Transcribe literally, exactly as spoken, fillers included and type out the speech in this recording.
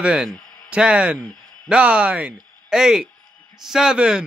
Seven, ten, nine, eight, seven.